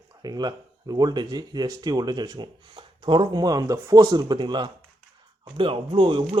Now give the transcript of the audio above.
சரிங்களா? இது வோல்டேஜ், இது எஸ்டி வோல்டேஜ் வச்சுக்கோங்க. திறக்கும்போது அந்த ஃபோர்ஸ் இருக்குது பார்த்தீங்களா, அப்படியே அவ்வளோ எவ்வளோ.